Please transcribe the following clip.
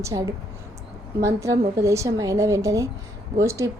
మంత్రం ఉపదేశం అయిన వెంటనే గోష్ఠి.